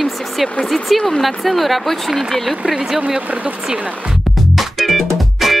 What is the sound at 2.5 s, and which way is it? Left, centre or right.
Speech, centre.